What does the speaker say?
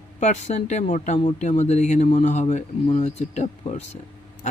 পার্সেন্টে মোটামুটি আমাদের এখানে মনে হচ্ছে ট্যাপ করছে।